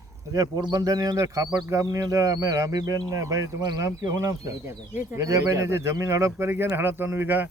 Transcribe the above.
અત્યારે પોરબંદરની અંદર ખાપટ ગામની અંદર અમે રામીબેન ને ભાઈ, તમારું નામ કે શું નામ છે? વેજાભાઈની જે જમીન હડપ કરી ગયા ને 3.5 વીઘા.